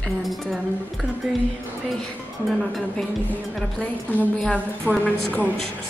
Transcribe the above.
And I'm gonna pay. I'm not gonna pay anything, I'm gonna play. And then we have performance coach.